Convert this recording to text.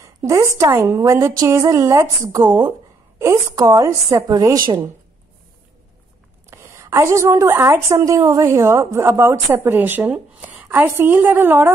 This time when the chaser lets go is called separation. I just want to add something over here about separation. I feel that a lot of